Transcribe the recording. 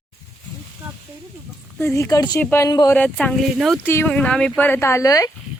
तर इकडची पण बोरत चांगली नव्हती म्हणून आम्ही परत आलोय.